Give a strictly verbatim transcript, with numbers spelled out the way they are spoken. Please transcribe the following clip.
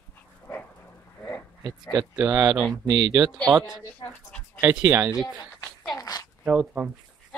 Egy, kettő, három, négy, öt, hat. Egy hiányzik. Ja, ott van.